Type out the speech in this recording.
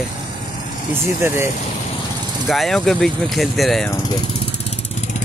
इसी तरह गायों के बीच में खेलते रहे होंगे।